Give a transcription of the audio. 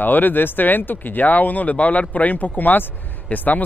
De este evento, que ya uno les va a hablar por ahí un poco más. Estamos